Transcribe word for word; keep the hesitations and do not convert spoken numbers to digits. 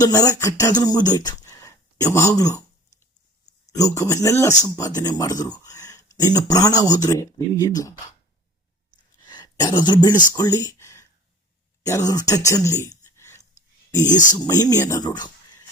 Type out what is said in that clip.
ನರ ಕಟ್ಟಾದ್ರೂ ಮುಗಿದೋಯ್ತು. ಯಾವಾಗಲೂ ಲೋಕವನ್ನೆಲ್ಲ ಸಂಪಾದನೆ ಮಾಡಿದ್ರು ನಿನ್ನ ಪ್ರಾಣ ಹೋದ್ರೆ ನಿನಗೇನು ಲಾಭ? ಯಾರಾದರೂ ಬೀಳಿಸ್ಕೊಳ್ಳಿ, ಯಾರಾದರೂ ಟಚ್ ಅನ್ಲಿ, ಈ ಯೇಸು ಮಹಿಮೆಯನ್ನು ನೋಡು.